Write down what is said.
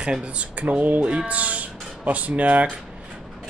Dit is knol iets. Pastinaak.